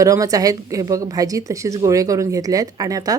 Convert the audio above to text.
गरमच आहेत हे बघ भाजी, तशीच गोळे करून घेतले आहेत. आणि आता.